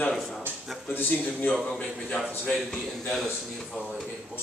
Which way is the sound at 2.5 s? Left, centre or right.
Centre.